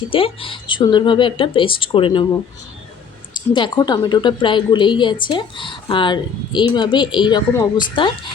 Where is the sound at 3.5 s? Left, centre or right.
Centre.